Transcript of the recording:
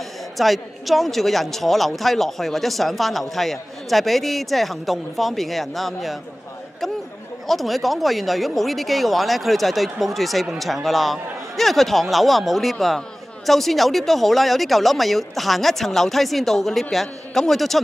就係裝住個人坐樓梯落去或者上翻樓梯啊，就係俾啲即係行動唔方便嘅人啦咁樣。咁我同佢講過，原來如果冇呢啲機嘅話咧，佢哋就係對望住四埲牆噶啦，因為佢唐樓啊冇 lift 啊，就算有 lift 都好啦，有啲舊樓咪要行一層樓梯先到個 lift 嘅，咁佢都出。